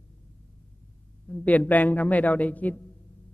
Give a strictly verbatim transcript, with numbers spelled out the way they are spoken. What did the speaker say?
มันเปลี่ยนแปลงทำให้เราได้คิด